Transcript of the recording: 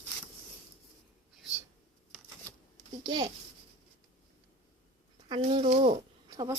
이게 반으로 접었.